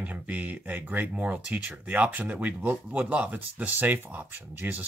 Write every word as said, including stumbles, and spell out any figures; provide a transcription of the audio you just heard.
him be a great moral teacher. The option that we would love, it's the safe option. Jesus